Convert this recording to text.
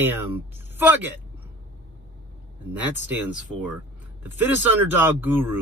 Am Fugit. And that stands for the fittest underdog guru